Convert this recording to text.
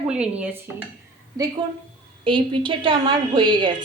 গুলিয়ে নিয়েছি। দেখুন, এই পিঠেটা আমার হয়ে গেছে।